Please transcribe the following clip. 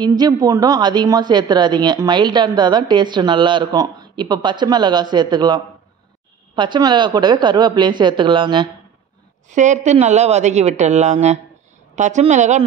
இஞ்சும் பூண்டும் அதிகமாக சேர்த்துறாதீங்க, மைல்டாக இருந்தால் தான் டேஸ்ட்டு நல்லாயிருக்கும். இப்போ பச்சை மிளகாய் சேர்த்துக்கலாம். பச்சை மிளகாய் கூடவே கருவேப்பிலையும் சேர்த்துக்கலாங்க. சேர்த்து நல்லா வதக்கி விட்டுடலாங்க. பச்சை மிளகாய்.